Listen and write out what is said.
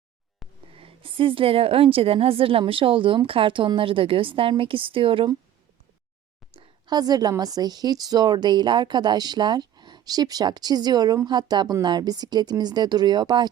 Sizlere önceden hazırlamış olduğum kartonları da göstermek istiyorum. Hazırlaması hiç zor değil arkadaşlar. Şipşak çiziyorum. Hatta bunlar bisikletimizde duruyor.